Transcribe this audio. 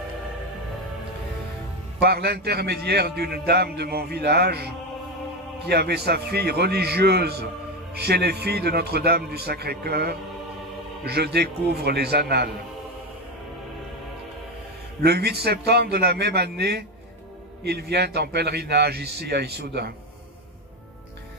Par l'intermédiaire d'une dame de mon village qui avait sa fille religieuse chez les filles de Notre-Dame du Sacré-Cœur, je découvre les annales. Le 8 septembre de la même année, il vient en pèlerinage ici à Issoudun.